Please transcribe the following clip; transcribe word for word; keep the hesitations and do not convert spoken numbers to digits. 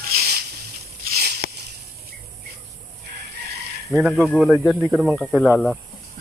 May nanggugulay dyan, hindi ko naman kakilala.